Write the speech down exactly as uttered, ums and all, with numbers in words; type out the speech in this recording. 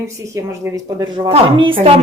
Не у всіх є можливість подорожувати Так, містом.